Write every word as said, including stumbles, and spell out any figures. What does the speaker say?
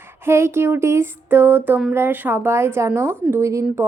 হেই cuties, তো তোমরা সবাই জানো দুই দিন পর।